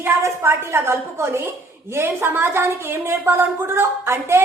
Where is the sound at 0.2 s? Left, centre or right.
Right.